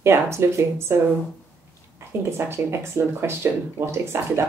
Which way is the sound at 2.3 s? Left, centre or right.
Right.